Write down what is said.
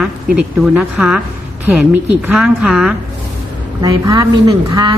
เด็กๆดูนะคะ แขนมีกี่ข้างคะ ในภาพมีหนึ่งข้าง